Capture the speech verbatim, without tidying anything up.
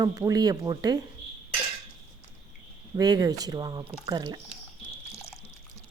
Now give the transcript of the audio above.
புளியை போட்டு வேக வச்சுருவாங்க குக்கரில்.